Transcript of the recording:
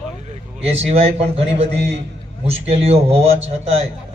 એ સિવાય પણ ઘણી બધી મુશ્કેલીઓ હોવા છતાંય.